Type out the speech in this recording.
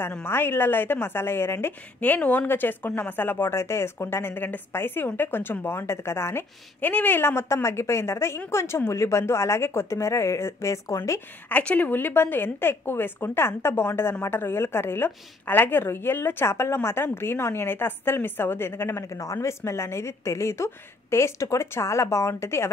మా ఇళ్ళల్లో అయితే మసాలా వేయరండి, నేను ఓన్గా చేసుకుంటున్న మసాలా పౌడర్ అయితే వేసుకుంటాను, ఎందుకంటే స్పైసీ ఉంటే కొంచెం బాగుంటుంది కదా అని. ఎనీవే ఇలా మొత్తం మగ్గిపోయిన తర్వాత ఇంకొంచెం ఉల్లిబందు అలాగే కొత్తిమీర వేసుకోండి. యాక్చువల్లీ ఉల్లిబందు ఎంత ఎక్కువ వేసుకుంటే అంత బాగుంటుంది అనమాట రొయ్యల కర్రీలో. అలాగే రొయ్యల్లో చేపల్లో మాత్రం గ్రీన్ ఆనియన్ అయితే అస్సలు మిస్ అవ్వదు, ఎందుకంటే మనకి non veg smell అనేది తెలియదు, టేస్ట్ కూడా చాలా బాగుంటుంది.